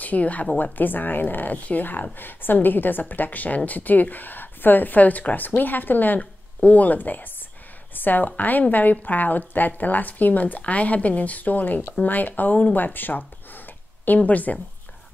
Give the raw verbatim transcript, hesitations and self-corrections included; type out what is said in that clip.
To have a web designer, to have somebody who does a production, to do pho- photographs. We have to learn all of this. So I am very proud that the last few months I have been installing my own web shop in Brazil.